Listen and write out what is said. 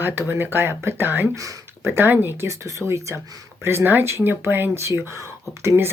Багато виникає питань, які стосуються призначення пенсії, оптимізації.